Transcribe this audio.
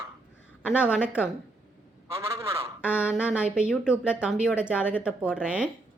அண்ணா வணக்கம். வணக்கம் மேடம். அண்ணா, நான் இப்போ யூடியூப்பில் தம்பியோட ஜாதகத்தை போடுறேன்.